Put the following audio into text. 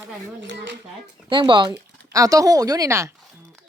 ได้เงินมาที่ไส ยังบอก อ้าว โตฮู้อยู่นี่น่ะ